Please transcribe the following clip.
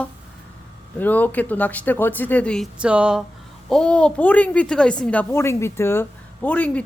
이렇게 또 낚싯대 거치대도 있죠. 오, 보링 비트가 있습니다. 보링 비트.